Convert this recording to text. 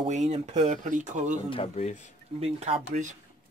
Halloween and purpley colours and Cadbury's. And being Cadbury's.